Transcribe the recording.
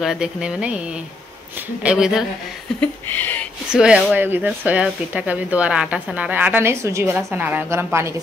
रहा है देखने में नहीं। एक इधर सोया हुआ है, एक इधर सोया हुआ। पीठा का भी दोबारा आटा सना रहा है, आटा नहीं सूजी वाला सना रहा है गर्म पानी के।